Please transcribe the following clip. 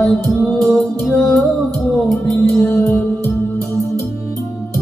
Thương nhớ vô biên.